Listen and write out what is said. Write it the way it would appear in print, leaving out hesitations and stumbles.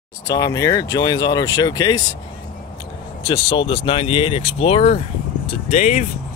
It's Tom here at Julien's Auto Showcase. Just sold this 98 Explorer to Dave.